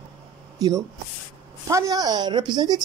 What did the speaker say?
You know, Representative.